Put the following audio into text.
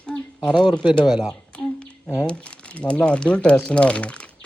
60 ഉറുപ്പ്യന്റെ വില. നല്ല അടിപൊളി ടേസ്റ്റിനാ പറഞ്ഞു.